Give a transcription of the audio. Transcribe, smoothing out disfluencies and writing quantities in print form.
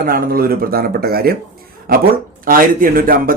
ആണെന്നുള്ളതൊരു പ്രധാനപ്പെട്ട കാര്യം. അപ്പോൾ 1850.